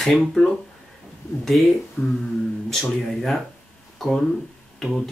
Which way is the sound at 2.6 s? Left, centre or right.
Centre.